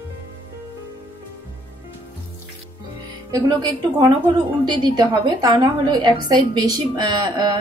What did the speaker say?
এগুলোকে একটু ঘন ঘন উল্টে দিতে হবে, তা না হলে এক সাইড বেশি।